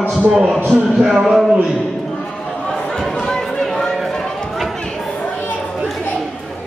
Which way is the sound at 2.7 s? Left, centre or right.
Centre.